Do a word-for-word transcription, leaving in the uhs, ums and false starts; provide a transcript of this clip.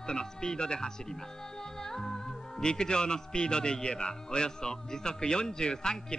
のスピードで走ります。陸上のスピードで言えばおよそ時速よんじゅうさんキロ。